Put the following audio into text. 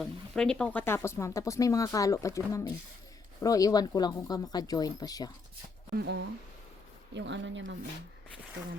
Pero hindi pa ako katapos, ma'am. Tapos may mga kalo pa dyan, ma'am, eh. Pero iwan ko lang kung maka-join pa siya. Ma'am, oh. Yung ano niya, ma'am, oh. Ito, ma'am.